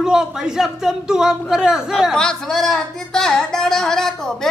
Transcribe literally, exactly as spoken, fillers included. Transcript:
પૈસા ચમ તું આમ કરે છે? પાંચ વર્ષ હતી તો હેડાડો હરાતો.